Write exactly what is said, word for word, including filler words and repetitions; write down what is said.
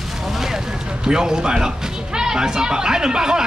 我们没有退车。不用五百了，来三百，来两百块来。